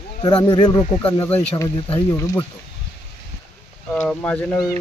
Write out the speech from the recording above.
तर आम्ही रेल रोको करण्याचा इशारा देत आहे, एवढं बोलतो. माझे नाव.